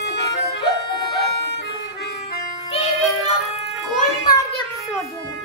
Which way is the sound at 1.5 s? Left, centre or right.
Left.